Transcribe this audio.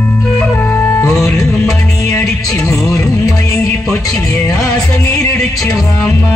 ஒரு மணி அடிச்சு ஊரும் மயங்கி போச்சு, ஆசை மீறிடுச்சு வாம்மா.